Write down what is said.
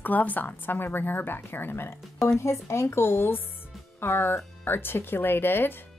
Gloves on, so I'm going to bring her back here in a minute. Oh, and his ankles are articulated.